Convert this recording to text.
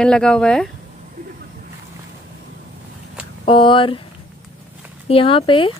लगा हुआ है। और यहाँ पे।